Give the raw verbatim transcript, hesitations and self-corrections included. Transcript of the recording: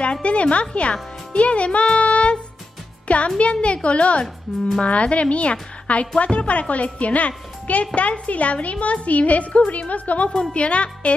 Arte de magia. Y además cambian de color. Madre mía, hay cuatro para coleccionar. ¿Qué tal si la abrimos y descubrimos cómo funciona?